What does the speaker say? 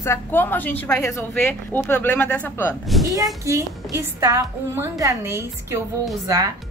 Como a gente vai resolver o problema dessa planta. E aqui está o manganês que eu vou usar.